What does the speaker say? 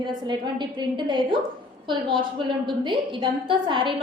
అసలు ఎటువంటి ప్రింట్ లేదు, ఫుల్ వాషబుల్ ఉంటుంది. ఇదంతా శారీలో.